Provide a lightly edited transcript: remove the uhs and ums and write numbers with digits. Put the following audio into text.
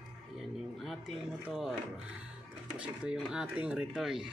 Yan yung ating motor. Tapos ito yung ating return.